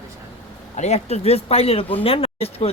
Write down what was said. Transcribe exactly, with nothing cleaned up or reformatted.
আরে একটা ড্রেস পাইলে বোন, নেন না, টেস্ট করে।